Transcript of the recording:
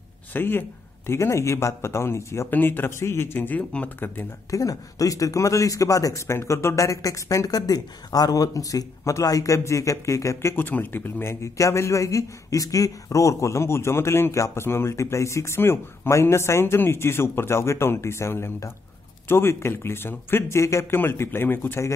सही है, ठीक है ना। ये बात पता होनी चाहिए, अपनी तरफ से ये चेंज मत कर देना, ठीक है ना। तो इस तरीके मतलब इसके बाद एक्सपेंड कर दो, डायरेक्ट एक्सपेंड कर दे R1 से, मतलब i cap j cap k cap के कुछ मल्टीपल में आएगी। क्या वैल्यू आएगी इसकी, रो और कॉलम भूल जाओ, मतलब इनके आपस में मल्टीप्लाई 6 में हो, माइनस साइन जब नीचे से ऊपर जाओगे 27 लैम्डा, जो भी कैलकुलेशन हो। फिर जे कैप के मल्टीप्लाई में कुछ आएगा।